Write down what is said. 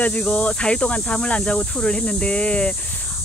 가지고 4일 동안 잠을 안 자고 투어를 했는데.